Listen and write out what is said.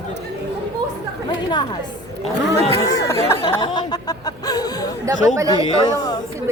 May inahas. Ah, inahas ka. Ay. Dapat pala ikaw yung si